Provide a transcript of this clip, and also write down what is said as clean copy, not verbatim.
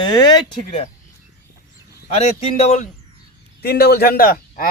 এই ঠিক রে। আরে তিন ডাবল ঝান্ডা।